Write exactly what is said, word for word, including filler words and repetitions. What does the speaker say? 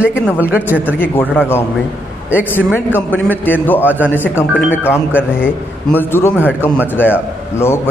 जिले के नवलगढ़ क्षेत्र के गोठड़ा गांव में एक सीमेंट कंपनी में तेंदुआ आ जाने से कंपनी में काम कर रहे मजदूरों में हड़कंप मच गया। लोग।